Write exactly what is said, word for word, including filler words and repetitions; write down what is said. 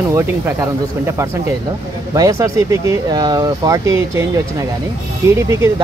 Voting ప్రకారం చూసుకుంటే పర్సంటేజ్లో వైఎస్ఆర్సీపీకి ఫార్టీ చేంజ్ వచ్చినా కానీ టీడీపీకి.